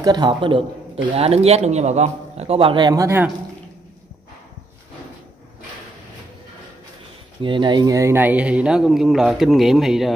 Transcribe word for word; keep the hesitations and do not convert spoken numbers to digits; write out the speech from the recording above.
Kết hợp mới được từ A đến Z luôn nha bà con, phải có ba rem hết ha. Nghề này nghề này thì nó cũng là kinh nghiệm thì.